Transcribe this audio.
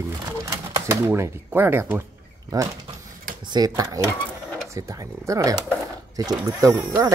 Xe đua này thì quá là đẹp luôn. Đấy. Xe tải này, xe tải này rất là đẹp. Xe trộn bê tông cũng rất là đẹp.